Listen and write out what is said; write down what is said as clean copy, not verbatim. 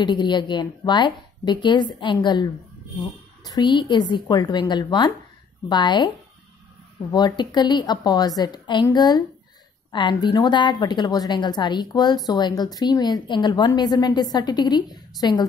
Degree again. Why? Because angle 3 is equal to angle 1 by vertically opposite angle, and we know that vertical opposite angles are equal. So angle 1 measurement is 30 degree, so angle